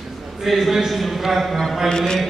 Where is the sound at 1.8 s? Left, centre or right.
Centre.